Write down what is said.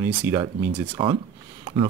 When you see that, it means it's on. And